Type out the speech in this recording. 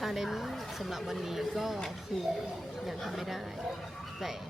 Challenge สำหรับวันนี้ก็คือยังทำไม่ได้ แต่